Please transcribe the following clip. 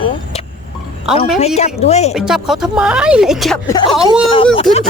เอาแม่ ให้จับด้วย ไปจับเขาทำไม ให้จับ เอาขึ้น